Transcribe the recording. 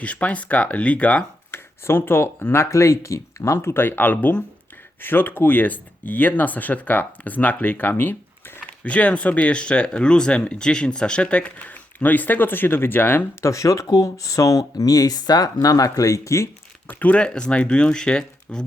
Hiszpańska liga. Są to naklejki. Mam tutaj album. W środku jest jedna saszetka z naklejkami. Wziąłem sobie jeszcze luzem 10 saszetek. No i z tego, co się dowiedziałem, to w środku są miejsca na naklejki, które znajdują się w